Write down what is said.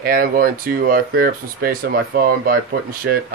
And I'm going to clear up some space on my phone by putting shit